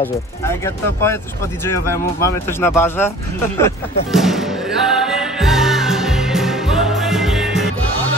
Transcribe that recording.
A jak ja to powiedz coś po DJ-owemu, mamy coś na barze?